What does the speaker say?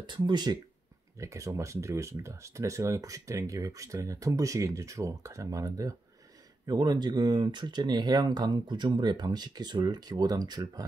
틈부식 계속 말씀드리고 있습니다. 스테인리스강이 부식되는 게 왜 부식되느냐, 틈부식이 이제 주로 가장 많은데요. 요거는 지금 출전이 해양강 구조물의 방식기술 기보당 출판.